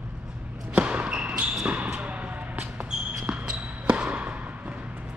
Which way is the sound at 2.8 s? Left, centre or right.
Centre.